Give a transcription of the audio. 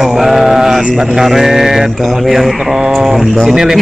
Ban karet, kemudian krom. Ini.